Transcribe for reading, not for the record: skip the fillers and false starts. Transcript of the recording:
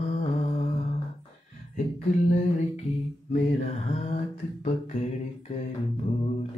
एक लड़की मेरा हाथ पकड़ कर बोली।